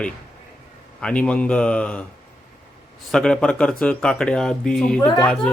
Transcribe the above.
आणि मग सगळ्या प्रकारचं काकड्या, बीट, गाजर.